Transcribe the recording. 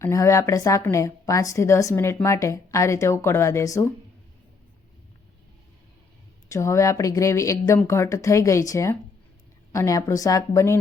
અને હવે આપણે શાકને 5થી 10 મિનિટ માટે આ રીતે ઉકળવા દેશું. જો, હવે આપણી ગ્રેવી એકદમ ઘટ થઈ ગઈ છે અને આપણું શાક બનીને.